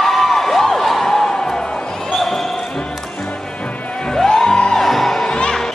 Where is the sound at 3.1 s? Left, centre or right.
Left.